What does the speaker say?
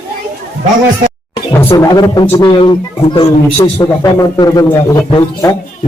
ಭಾಗವಹಿಸ್ತಾ. ಹೊಸ ನಾಗರ ಪಂಚಮಿ ಅಂತ ವಿಶೇಷವಾದ ಹಬ್ಬ ಮಾಡ್ತಾ ಇರೋದು ಇದರ ಪ್ರಯುಕ್ತ.